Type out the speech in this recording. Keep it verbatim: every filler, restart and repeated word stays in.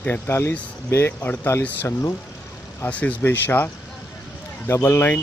તેતાલીસ બે અડતાલીસ છન્નું, આશીષભાઈ શાહ, ડબલ નાઇન.